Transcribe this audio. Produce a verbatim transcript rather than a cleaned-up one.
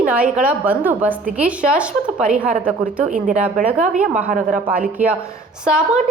ನಾಯಿಗಳ ಬಂದೋಬಸ್ತಿಗೆ ಶಾಶ್ವತ ಪರಿಹಾರದ ಕುರಿತು ಇಂದಿನ ಬೆಳಗಾವಿಯ ಮಹಾನಗರ ಪಾಲಿಕೆಯ ಸಾಮಾನ್ಯ.